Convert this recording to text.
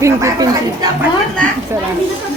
पिंकी पिंकी, चला.